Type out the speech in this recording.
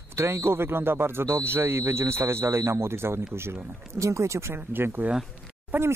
W treningu wygląda bardzo dobrze i będziemy stawiać dalej na młodych zawodników Zielonych. Dziękuję Ci uprzejmie. Dziękuję. Panie